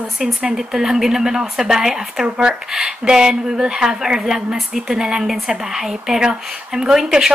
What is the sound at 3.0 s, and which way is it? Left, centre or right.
Speech, centre.